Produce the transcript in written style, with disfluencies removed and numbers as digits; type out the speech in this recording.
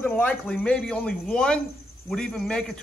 Than likely, maybe only one would even make it.